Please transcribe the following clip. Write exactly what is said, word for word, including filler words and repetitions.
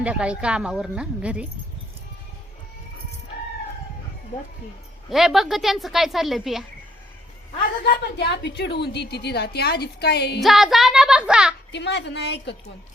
संध्याकाळी कामावर ना घरी. ए बघ ग, त्यांचं काय चाललंय पिया. अगं का पण ती आपी चिडवून देते तिला, ती आधीच काय. जा जा ना, बघ जा. ती माझं नाही ऐकत कोण.